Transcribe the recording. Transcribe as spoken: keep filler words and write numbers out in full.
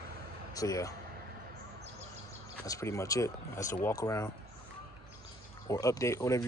So yeah, that's pretty much it. That's the walk around or update, whatever.